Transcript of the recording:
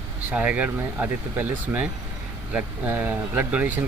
शाहगढ़ में आदित्य पैलेस में blood donation.